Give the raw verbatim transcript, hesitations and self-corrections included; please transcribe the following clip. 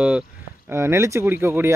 நெளிச்சு குடிக்கக்கூடிய.